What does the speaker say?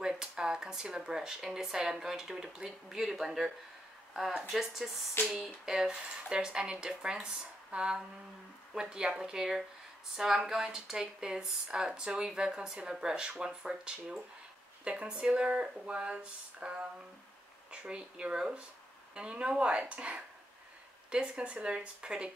With a concealer brush, and this side I'm going to do with a beauty blender, just to see if there's any difference with the applicator. So I'm going to take this Zoeva concealer brush 142. The concealer was €3, and you know what? This concealer is pretty